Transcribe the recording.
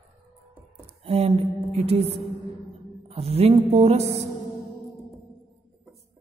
And it is ring porous.